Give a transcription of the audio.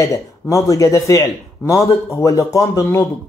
نضج ده فعل، ناضج هو اللي قام بالنضج.